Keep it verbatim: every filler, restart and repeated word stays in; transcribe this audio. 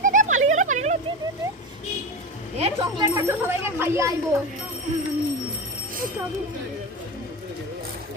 পালিয়ে গেল, পালিয়ে গেল। এ চকলেটটা সবাইকে খাইয়ে আইবো।